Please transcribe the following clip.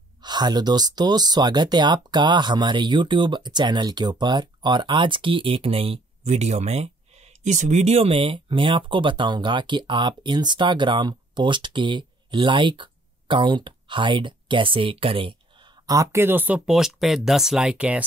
Hello दोस्तों, स्वागत है आपका हमारे YouTube channel के ऊपर और आज की एक नई वीडियो में। इस वीडियो में मैं आपको बताऊंगा कि आप Instagram post के like count hide कैसे करें। आपके दोस्तों पोस्ट पे 10 लाइक हैं,